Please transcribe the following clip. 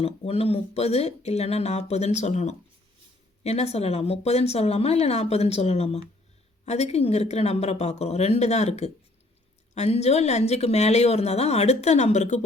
ஒன்று 30 இல்லைன்னா 40ன்னு சொல்லணும். என்ன சொல்லலாம்? 30ன்னு சொல்லலாமா இல்லை 40ன்னு சொல்லலாமா? அதுக்கு இங்கே இருக்கிற நம்பரை பார்க்குறோம். 2 தான் இருக்குது. 5ஓ இல்லை 5க்கு மேலேயோ இருந்தால் தான் அடுத்த நம்பருக்கு.